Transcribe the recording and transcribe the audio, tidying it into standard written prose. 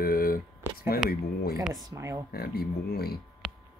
Smiley boy. He's got a smile. Happy boy.